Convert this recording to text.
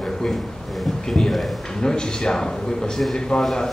Per cui, che dire, noi ci siamo, per cui qualsiasi cosa.